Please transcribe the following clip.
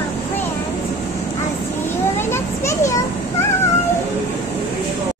Plans. I'll see you in my next video. Bye!